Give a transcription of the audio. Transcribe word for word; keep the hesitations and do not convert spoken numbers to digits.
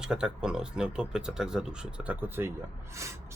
Так понос, не втопиться, так задушиться. Так оце і я.